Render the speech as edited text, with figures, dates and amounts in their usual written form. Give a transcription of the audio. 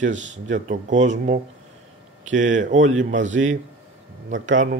Για τον κόσμο και όλοι μαζί να κάνουμε.